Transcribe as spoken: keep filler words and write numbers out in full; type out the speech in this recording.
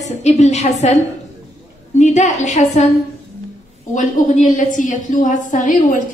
ابن الحسن، نداء الحسن، والأغنية التي يتلوها الصغير والكبير.